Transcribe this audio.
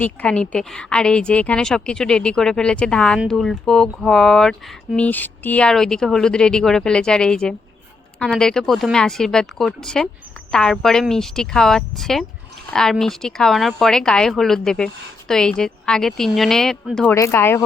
দীক্ষা নিতে। আর এই যে এখানে সব কিছু রেডি করে ফেলেছে, ধান, ধুলপো, ঘট, মিষ্টি, আর ওইদিকে হলুদ রেডি করে ফেলেছে। আর এই যে আমাদেরকে প্রথমে আশীর্বাদ করছে, তারপরে মিষ্টি খাওয়াচ্ছে, আর মিষ্টি খাওয়ানোর পরে গায়ে হলুদ দেবে। তো এই যে আগে তিনজনে ধরে গায়ে।